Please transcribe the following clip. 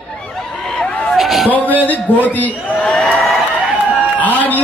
తవ్వేది గోతి. ఆ.